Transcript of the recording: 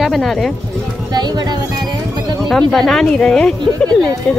क्या बना रहे हैं? दही वड़ा बना रहे हैं, मतलब हम बना नहीं रहे हैं, लेके।